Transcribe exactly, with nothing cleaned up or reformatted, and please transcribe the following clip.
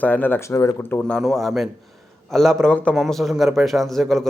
సాయాన్ని రక్షణ వేడుకుంటూ ఉన్నాను. ఆమెన్. అల్లా ప్రవక్త మొహమ్మద్ సల్లం గారిపై శాంతి.